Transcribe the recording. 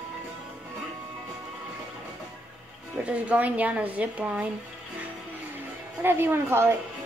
We're just going down a zip line. Whatever you want to call it.